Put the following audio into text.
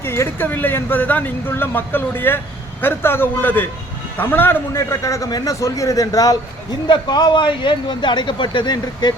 எடுக்கவில்லை என்பதுதான் இங்குள்ள மக்களுடைய கருத்தாக உள்ளது. தமிழ்நாடு முன்னேற்ற கழகம் என்ன சொல்கிறது என்றால், இந்த காவாய் ஏன் வந்து அடைக்கப்பட்டது என்று.